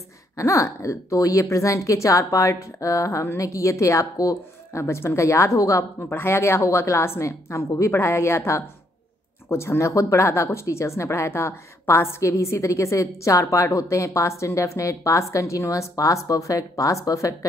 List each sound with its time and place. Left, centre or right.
0.4 s a woman's voice: left